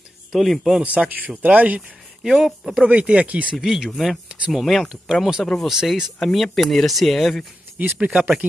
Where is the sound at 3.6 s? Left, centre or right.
Centre.